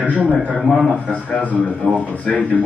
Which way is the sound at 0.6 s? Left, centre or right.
Centre.